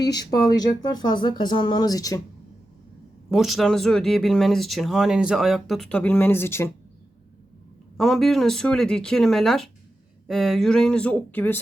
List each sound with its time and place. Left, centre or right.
0.1 s speech: centre
3.2 s speech: centre
7.9 s speech: centre